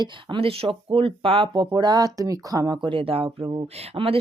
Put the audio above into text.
আমাদের সকল পাপ অপরাধ তুমি ক্ষমা করে দাও প্রভু। আমাদের।